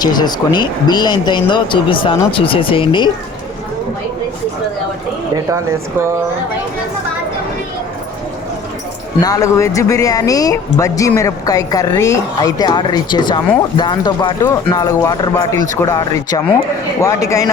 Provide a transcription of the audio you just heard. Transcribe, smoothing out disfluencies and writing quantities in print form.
చేసేసుకొని బిల్ ఎంత అయిందో చూపిస్తాను, చూసేసేయండి. డెటాల్ వేసుకో. 4 వెజ్ బిర్యానీ, బజ్జీ మిరపకాయ కర్రీ అయితే ఆర్డర్ ఇచ్చేసాము. దాంతోపాటు 4 వాటర్ బాటిల్స్ కూడా ఆర్డర్ ఇచ్చాము. వాటికైన.